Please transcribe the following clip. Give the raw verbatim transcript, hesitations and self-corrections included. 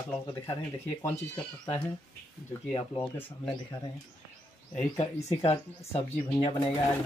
आप लोगों को दिखा रहे हैं। देखिए कौन चीज़ का पत्ता है जो कि आप लोगों के सामने दिखा रहे हैं। यही का इसी का सब्जी भुंजिया बनेगा।